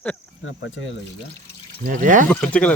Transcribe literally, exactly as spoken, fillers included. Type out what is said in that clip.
பச்சை கலர் இருக்குது. என்னது? பச்சை.